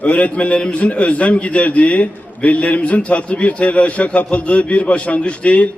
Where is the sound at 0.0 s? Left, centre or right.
Left.